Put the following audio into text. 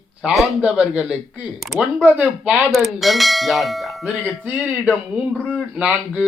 சார்ந்தவர்களுக்கு 9 பாதங்கள் யார் யார்? மிருக சீரிடம் 3, 4,